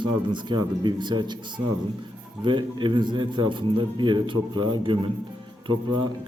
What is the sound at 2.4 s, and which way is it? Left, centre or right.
A man's voice, centre.